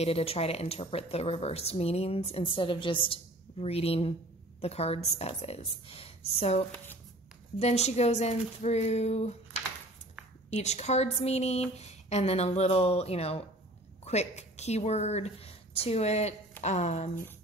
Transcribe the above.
To try to interpret the reversed meanings instead of just reading the cards as is. So then she goes in through each card's meaning and then a little, quick keyword to it.